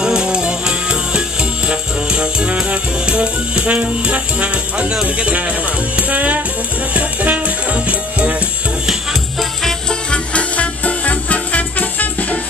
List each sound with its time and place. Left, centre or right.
0.0 s music: centre
5.0 s speech: right
5.9 s music: right
9.4 s music: centre
10.1 s music: left